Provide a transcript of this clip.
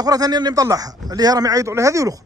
أخرى ثاني اللي مطلعها اللي راهم يعيطوا على هذه والاخرى.